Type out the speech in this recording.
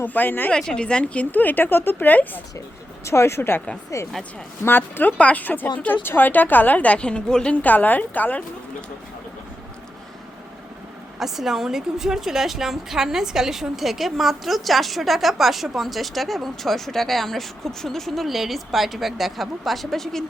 উপায় নাই। একটা ডিজাইন কিন্তু এটা কত প্রাইস? 600 টাকা। আচ্ছা, মাত্র 550। 6টা কালার দেখেন, গোল্ডেন কালার। আসসালামু আলাইকুম স্যার, চলে আসলাম খান্নাইজ কালেকশন থেকে। মাত্র 400 টাকা, 550 টাকা এবং 600 টাকায় আমরা খুব সুন্দর সুন্দর ladies party bag দেখাবো। পাশাপাশি কিন্তু।